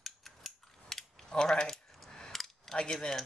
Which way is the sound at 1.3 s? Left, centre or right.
Centre.